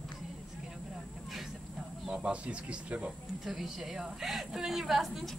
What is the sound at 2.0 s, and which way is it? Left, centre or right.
Speech, centre.